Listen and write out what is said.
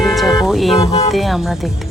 যাব এই মুহূর্তে আমরা দেখতে।